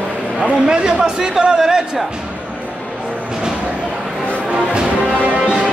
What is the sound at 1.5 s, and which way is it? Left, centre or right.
Music, centre.